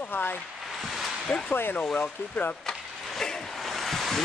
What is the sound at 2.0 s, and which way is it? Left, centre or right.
Speech, left.